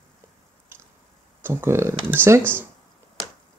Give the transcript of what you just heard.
Donc le sexe.